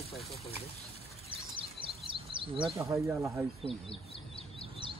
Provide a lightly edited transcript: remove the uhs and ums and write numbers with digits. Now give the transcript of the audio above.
उहे तो है जाला है सुन।